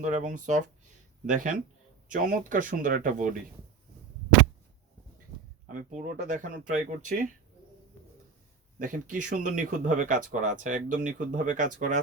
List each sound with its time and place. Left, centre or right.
0.0 s speech: right
5.6 s speech: right
8.8 s speech: right